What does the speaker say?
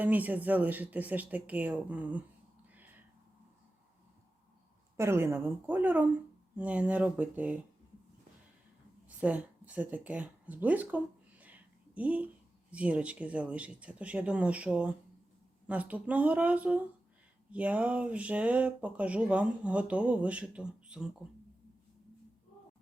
Місяць залишити все ж таки перлиновим кольором, не робити все таке з блиском, і зірочки залишаться. Тож я думаю, що наступного разу я вже покажу вам готову вишиту сумку.